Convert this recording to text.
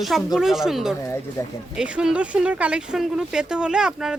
সবগুলোই সুন্দর। হ্যাঁ, এই যে দেখেন। এই সুন্দর সুন্দর কালেকশনগুলো পেতে হলে আপনারা